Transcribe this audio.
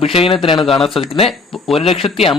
അഭിഷേകിനെ തന്നെയാണ് കാണാൻ സാധിക്കുന്നത്. 1,50,000.